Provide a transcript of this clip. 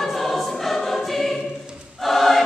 Melody.